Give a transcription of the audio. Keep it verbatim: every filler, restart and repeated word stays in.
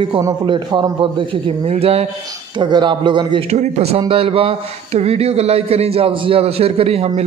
कोनो प्लेटफॉर्म पर देखे के मिल जाए। तो अगर आप लोगन के स्टोरी पसंद आयल बा तो वीडियो के लाइक करी, ज़्यादा से ज़्यादा शेयर करी। हम।